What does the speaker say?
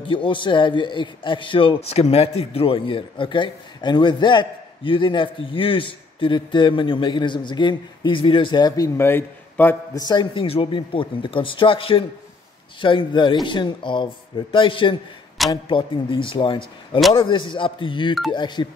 You also have your actual schematic drawing here, okay? And with that, you then have to use to determine your mechanisms. Again, these videos have been made, but the same things will be important. The construction, showing the direction of rotation, and plotting these lines. A lot of this is up to you to actually